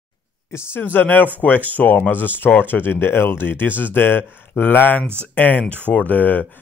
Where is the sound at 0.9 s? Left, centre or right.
Left.